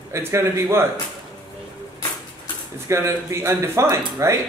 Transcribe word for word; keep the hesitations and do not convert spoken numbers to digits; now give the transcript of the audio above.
It's gonna be what? It's gonna be undefined, right?